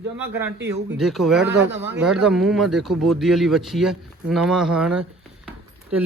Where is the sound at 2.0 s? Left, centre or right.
Centre.